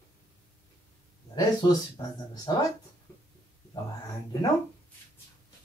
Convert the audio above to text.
ላይ 3 ሲባዛ በ7 ያው 21 ነው።